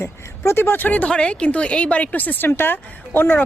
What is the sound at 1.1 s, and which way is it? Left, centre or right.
A woman's voice, left.